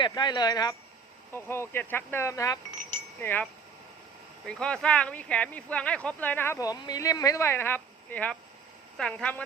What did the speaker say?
ได้เลยนะครับ667ชักเดิมนะครับ นี่ครับ เป็นข้อสร้างมีแขนมีเฟืองให้ครบเลยนะครับ ผมมีริมให้ด้วยนะครับนี่ครับ สั่งทำกัน